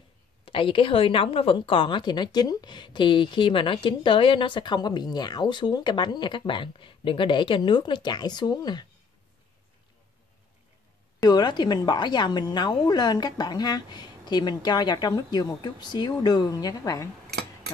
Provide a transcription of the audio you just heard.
Tại vì cái hơi nóng nó vẫn còn á, thì nó chín. Thì khi mà nó chín tới á, nó sẽ không có bị nhão xuống cái bánh nha các bạn. Đừng có để cho nước nó chảy xuống nè. Dừa đó thì mình bỏ vào mình nấu lên các bạn ha. Thì mình cho vào trong nước dừa một chút xíu đường nha các bạn.